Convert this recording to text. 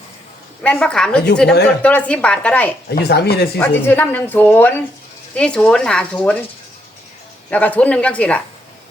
แม่นบ่ขามหรือสิซื้อน้ำตัวละ10 บาทก็ได้ อายุสามีเลย ว่าสิซื้อน้ำ10 40 50แล้วก็01จังซี่ล่ะ